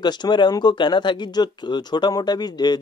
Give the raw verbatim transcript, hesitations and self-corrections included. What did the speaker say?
Customer है उनको कहना था कि जो छोटा मोटा भी।